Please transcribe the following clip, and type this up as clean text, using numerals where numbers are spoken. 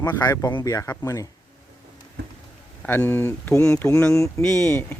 มาขายปองเบียร์ครับมื้อนี้ อันถุงหนึ่งมี